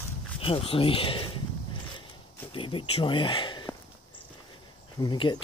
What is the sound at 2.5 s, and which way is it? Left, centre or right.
Speech, left.